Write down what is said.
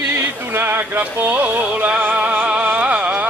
Una crapola.